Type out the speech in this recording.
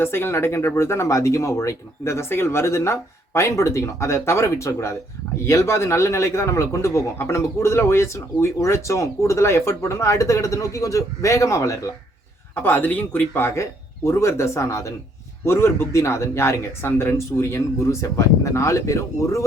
தசைகள் நடக்கின்ற பொழுது தான் நம்ம அதிகமாக உழைக்கணும். இந்த தசைகள் வருதுன்னா பயன்படுத்திக்கணும், அதை தவற விட்டுறக்கூடாது. இயல்பாக அது நல்ல நிலைக்கு தான் நம்மளை கொண்டு போகும். அப்போ நம்ம கூடுதலாக உழைச்சோம், கூடுதலாக எஃபர்ட் போட்டோம்னா அடுத்த கட்டத்தை நோக்கி கொஞ்சம் வேகமாக வளரலாம். அப்போ அதுலேயும் குறிப்பாக ஒருவர் தசாநாதன், ஒருவர் புக்திநாதன் யாருங்க? சந்திரன், சூரியன், குரு, செவ்வாய், இந்த 4 பேரும்.